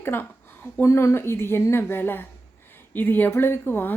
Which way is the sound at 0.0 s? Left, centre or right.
Left.